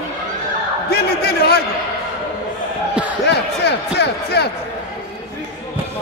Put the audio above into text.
Dili, dili, hajde. Ec, ec, ec, ec.